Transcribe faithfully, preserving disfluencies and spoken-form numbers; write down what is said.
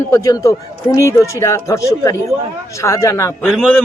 পর্যন্ত খুনি দোষীরা, ধর্ষককারী সাজা না পায়। এর মধ্যে।